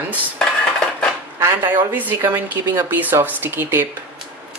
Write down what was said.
And I always recommend keeping a piece of sticky tape.